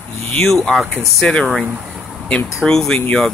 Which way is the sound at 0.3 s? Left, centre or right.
Centre.